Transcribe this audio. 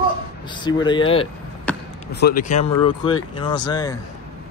Let's see where they at. Flip the camera real quick, you know what I'm saying?